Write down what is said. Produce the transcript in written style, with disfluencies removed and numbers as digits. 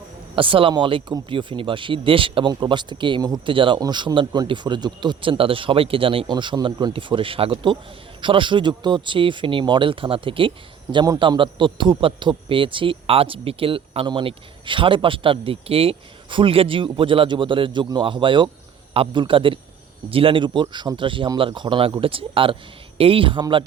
আসসালামু আলাইকুম প্রিয় ফেনীবাসী, দেশ এবং প্রবাস থেকে এই মুহূর্তে যারা অনুসন্ধান 24-এ যুক্ত হচ্ছেন তাদের সবাইকে জানাই অনুসন্ধান 24-এ স্বাগত। সরাসরি যুক্ত হচ্ছি ফেনী মডেল থানা থেকে। যেমনটা আমরা তথ্য উপাত্ত পেয়েছি, আজ বিকেল আনুমানিক 5:30টার দিকে ফুলগাজী উপজেলা যুবদলের যুগ্ম আহ্বায়ক আব্দুল কাদের জিলানির উপর সন্ত্রাসী হামলার ঘটনা ঘটেছে। আর এই হামলাটি